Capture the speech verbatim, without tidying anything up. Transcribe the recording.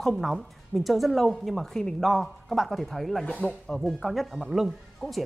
Không nóng. Mình chơi rất lâu nhưng mà khi mình đo, các bạn có thể thấy là nhiệt độ ở vùng cao nhất ở mặt lưng cũng chỉ.